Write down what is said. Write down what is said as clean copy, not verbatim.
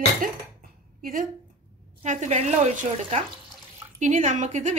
എന്നിട്ട് ഇത് അതിനകത്ത് വെള്ളം ഒഴിച്ചു കൊടുക്കാം. ഇനി നമുക്കിത്